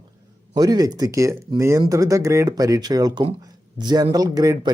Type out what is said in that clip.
ഒരു വ്യക്തിക്ക് നിയന്ത്രിത ഗ്രേഡ് പരീക്ഷകൾക്കും ജനറൽ ഗ്രേഡ്.